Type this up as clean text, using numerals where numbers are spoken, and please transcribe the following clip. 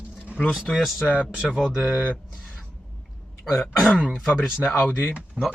Plus tu jeszcze przewody fabryczne Audi. No.